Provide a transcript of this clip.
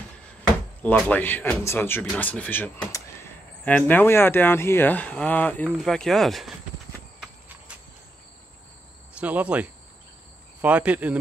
Lovely, and so it should be nice and efficient. And now we are down here in the backyard. Isn't it lovely? Fire pit in the